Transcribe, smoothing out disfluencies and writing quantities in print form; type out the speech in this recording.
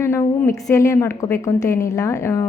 ನಾವು ಮಿಕ್ಸಿಯಲ್ಲೇ ಮಾಡ್ಕೋಬೇಕು ಅಂತ ಏನಿಲ್ಲ.